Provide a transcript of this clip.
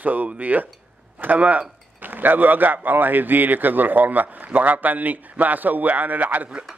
أسوي ذي تمام. يا أبو عقاب الله يزيلك ذو الحرمة، ضغطني ما أسوي أنا لا اعرف.